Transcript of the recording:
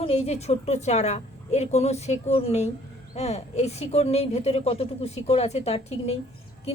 এই যে ছোট্ট চারা, এর কোনো শেকড় নেই, হ্যাঁ, এই শিকড় নেই, ভেতরে কতটুকু শিকড় আছে তার ঠিক নেই।